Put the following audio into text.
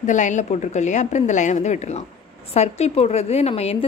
இந்த லைனில் போட்டிருக்கோம் இல்லையா, அப்புறம் இந்த லைனை வந்து விட்டுடலாம். சர்க்கிள் போடுறது நம்ம எந்த